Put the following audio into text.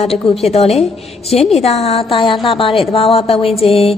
တစ်ခုဖြစ်သော်လည်း ယင်းဒေသဟာ သာယာလှပတဲ့ သဘာဝပတ်ဝန်းကျင်။